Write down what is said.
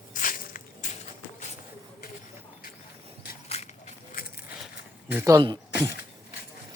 นี่ต้น